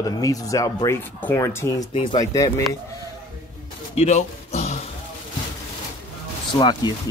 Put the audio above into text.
The measles outbreak, quarantines, things like that, man. You know, Slakia.